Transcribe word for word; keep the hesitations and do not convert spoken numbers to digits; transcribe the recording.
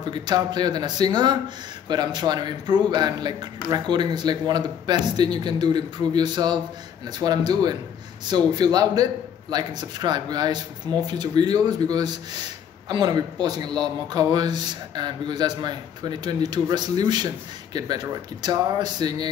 A guitar player than a singer, but I'm trying to improve, and like recording is like one of the best thing you can do to improve yourself, and that's what I'm doing. So if you loved it, like and subscribe, guys, for more future videos, because I'm gonna be posting a lot more covers, and because that's my twenty twenty-two resolution, get better at guitar, singing.